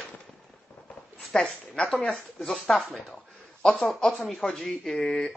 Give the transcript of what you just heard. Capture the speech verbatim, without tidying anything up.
W testy. Natomiast zostawmy to. O co, o co mi chodzi?